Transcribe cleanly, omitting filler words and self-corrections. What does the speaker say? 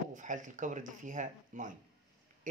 وفي حالة ال copper دي فيها 9.